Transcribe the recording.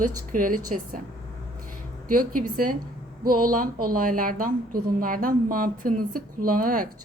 Kılıç Kraliçesi. Diyor ki bize bu olan olaylardan, durumlardan mantığınızı kullanarak.